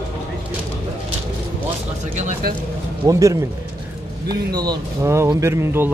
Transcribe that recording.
Баасы канча экен, ака? 11 000. 1000 доллар. 11 000 доллар.